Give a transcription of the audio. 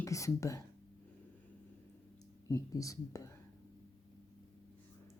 Xb. XB.